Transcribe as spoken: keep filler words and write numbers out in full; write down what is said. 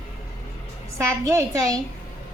सात घ्यायचा आहे.